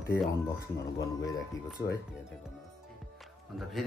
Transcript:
त्यही अनबक्सिङहरू गर्नु गइराखेको छु है, हेर्दै गर्नुहोस्। अन्त फेरि।